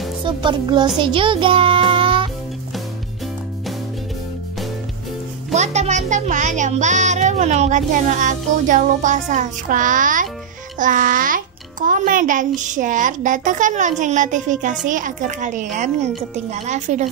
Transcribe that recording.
Super glossy juga. Buat teman-teman yang baru menemukan channel aku, jangan lupa subscribe, like, komen, dan share. Dan tekan lonceng notifikasi agar kalian nggak ketinggalan video.